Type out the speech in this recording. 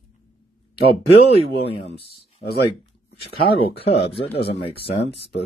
Oh, Billy Williams. I was like, Chicago Cubs. That doesn't make sense. But